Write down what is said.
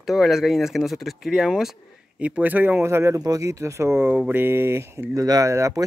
Todas las gallinas que nosotros criamos. Y pues hoy vamos a hablar un poquito sobre la puesta.